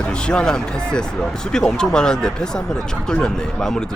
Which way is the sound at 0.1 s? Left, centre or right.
Centre.